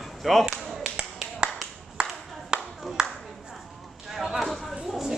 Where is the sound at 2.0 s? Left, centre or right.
Right.